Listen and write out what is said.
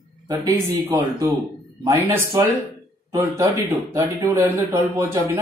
That is equal to minus 12 12 32. 32ல இருந்து 12 போச்சு அப்படின்னா.